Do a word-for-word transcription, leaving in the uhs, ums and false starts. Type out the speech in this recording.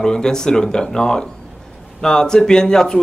轮跟四轮的，然后那这边要注。